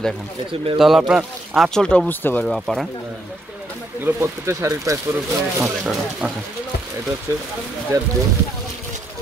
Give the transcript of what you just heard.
দেখেন, তাহলে আপনার আঁচলটাও বুঝতে পারবে আপনারা। এগুলো প্রত্যেকটা শাড়ির প্রাইস পড়বে 1500 টাকা। ওকে। এটা হচ্ছে জেড।